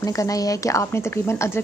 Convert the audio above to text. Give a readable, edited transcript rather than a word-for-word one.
आपने करना यह है कि आपने तकरीबन अदरक।